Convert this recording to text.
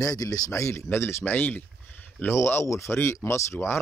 النادي الإسماعيلي، النادي الإسماعيلي اللي هو أول فريق مصري وعربي.